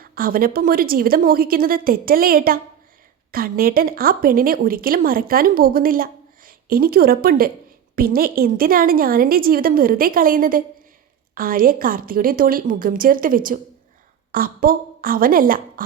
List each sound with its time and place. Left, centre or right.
0.0 s speech: right